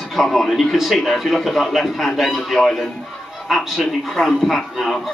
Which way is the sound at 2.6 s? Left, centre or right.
Centre.